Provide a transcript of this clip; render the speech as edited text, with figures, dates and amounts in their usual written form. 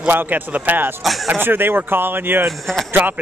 Wildcats of the past. I'm sure they were calling you and dropping.